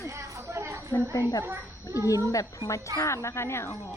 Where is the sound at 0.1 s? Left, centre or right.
Right.